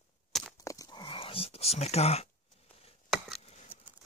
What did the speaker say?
Se to smyká.